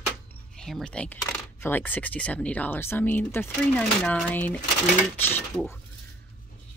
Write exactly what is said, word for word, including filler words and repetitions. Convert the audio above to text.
hammer thing for like sixty, seventy dollars. I mean, they're three ninety-nine each. Ooh.